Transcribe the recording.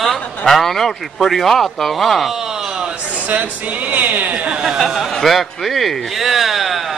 I don't know, she's pretty hot though, huh? Oh, sexy. Sexy. Yeah.